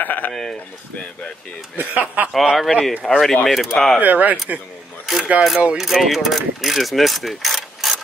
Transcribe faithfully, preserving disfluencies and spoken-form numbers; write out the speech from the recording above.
Man. I'm gonna stand back here, man. Oh, I already, I already made it pop. Yeah, right. This guy knows. He knows Yeah, you, already. You just missed it.